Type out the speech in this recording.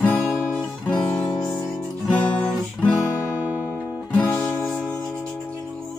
(no speech)